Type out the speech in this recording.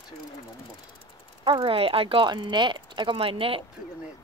Alright, I got a net. I got my net.